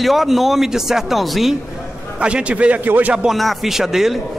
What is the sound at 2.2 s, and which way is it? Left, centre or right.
Speech, centre.